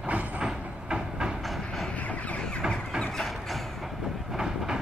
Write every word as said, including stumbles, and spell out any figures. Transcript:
(no speech)